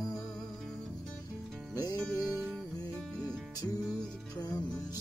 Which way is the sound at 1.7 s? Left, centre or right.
Left.